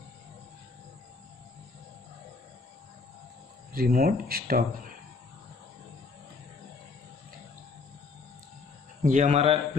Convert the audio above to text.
Remote stop. ये हमारा।